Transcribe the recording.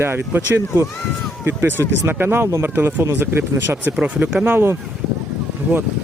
Для відпочинку. Підписуйтесь на канал, номер телефону закріплений в шапці профілю каналу. Вот.